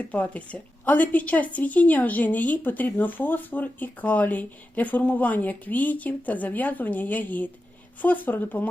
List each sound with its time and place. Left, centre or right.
0.0 s a woman's voice: centre